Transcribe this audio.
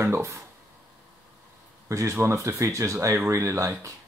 Turned off, which is one of the features I really like.